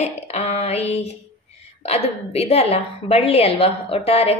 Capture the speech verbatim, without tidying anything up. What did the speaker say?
ಈ ಅದು ಇದಲ್ಲ, ಬಳ್ಳಿ ಅಲ್ವಾ, ಒಟ್ಟಾರೆ.